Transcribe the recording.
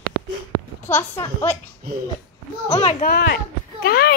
Plus sign. Wait. Oh my god. Guys.